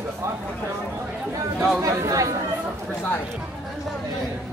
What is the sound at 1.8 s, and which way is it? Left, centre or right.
Speech, right.